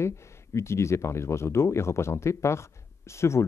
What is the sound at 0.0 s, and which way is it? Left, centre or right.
Speech, left.